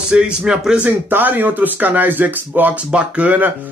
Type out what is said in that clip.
Vocês me apresentarem outros canais de Xbox bacana.